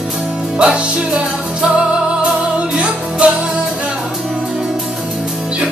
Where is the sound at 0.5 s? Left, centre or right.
Right.